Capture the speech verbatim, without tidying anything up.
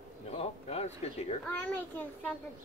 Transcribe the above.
No, that's good to hear. I'm making something.